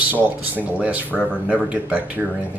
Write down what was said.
Salt, this thing will last forever, never get bacteria or anything.